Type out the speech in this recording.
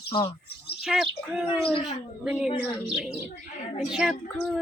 હા. સબ ખુશ બને. સબ ખુશ.